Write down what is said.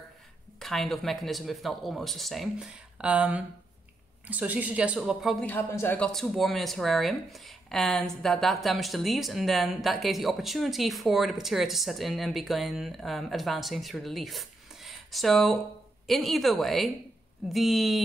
kind of mechanism, if not almost the same. So she suggests that what probably happens is I got too warm in the terrarium, and that damaged the leaves, and then that gave the opportunity for the bacteria to set in and begin advancing through the leaf. So in either way, the